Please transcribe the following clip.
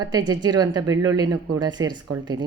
ಮತ್ತು ಜಜ್ಜಿರುವಂಥ ಬೆಳ್ಳುಳ್ಳಿನೂ ಕೂಡ ಸೇರಿಸ್ಕೊಳ್ತೀನಿ.